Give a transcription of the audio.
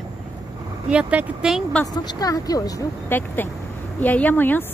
E até que tem bastante carro aqui hoje, viu? Até que tem. E aí amanhã,